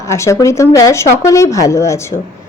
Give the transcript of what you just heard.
আশা করি তোমরা সকলেই ভালো আছো।